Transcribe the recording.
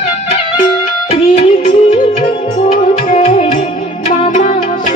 ત્રીજી કંકોતરી મામા.